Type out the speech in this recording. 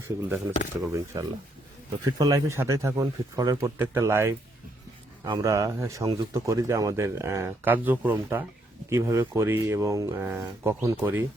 সেগুলো দেখানোর চেষ্টা করবো ইনশাআল্লাহ। তো ফিট ফর লাইফের সাথেই থাকুন। ফিট ফরের প্রত্যেকটা লাইভ আমরা সংযুক্ত করি যে আমাদের কার্যক্রমটা কিভাবে করি এবং কখন করি।